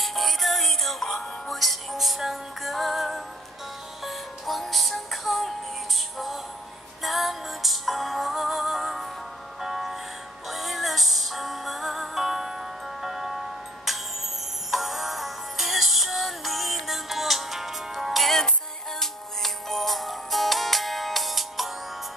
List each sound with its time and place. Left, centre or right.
0.0 s music: centre